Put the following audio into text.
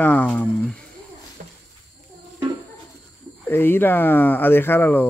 Ir a dejar a los